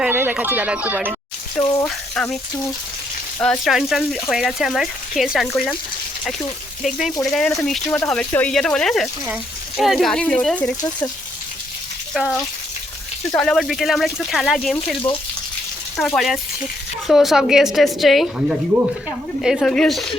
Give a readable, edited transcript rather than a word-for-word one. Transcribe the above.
দেখাচ্ছি, দাদা একটু পরে। তো আমি একটু স্নান টান হয়ে গেছে আমার, খেয়ে স্নান করলাম। একটু দেখবে আমি পড়ে যাই না তো মিষ্টির মতো হবে। তো ওই ইয়েটা মনে আছে? হ্যাঁ। এখানে গাছ নড়ছে, দেখতে পাচ্ছ? তো চলো আবার বিকেলে আমরা কিছু খেলা গেম খেলবো, তারপর পরে আসছি। তো সব গেস্ট এসছে, এই সব গেস্ট।